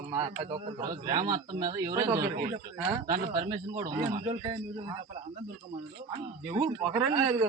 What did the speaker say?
ప్రతి ఒక్కరు. గ్రామత్తం మీద ఎవరైనా తోలుకోవచ్చు. దాంట్లో పర్మిషన్ కూడా ఉంది మనకి. ఎవరు ఒకరని లేదు కదా.